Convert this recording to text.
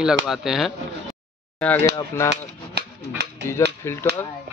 लगवाते हैं। आ गया अपना डीजल फिल्टर।